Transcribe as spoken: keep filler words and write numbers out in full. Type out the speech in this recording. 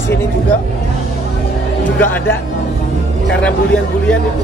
Sini juga juga ada karena bulian-bulian itu.